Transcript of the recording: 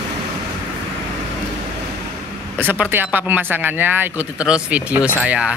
Seperti apa pemasangannya, ikuti terus video saya.